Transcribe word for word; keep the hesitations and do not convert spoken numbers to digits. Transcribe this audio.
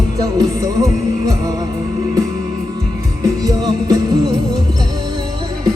เจ้าสมหวัง ยอมเป็นผู้แพ้